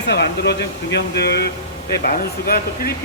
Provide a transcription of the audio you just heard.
만들어진 금형들의 많은 수가 또 필리핀.